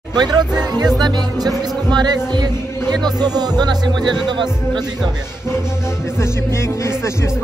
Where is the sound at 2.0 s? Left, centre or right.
Right.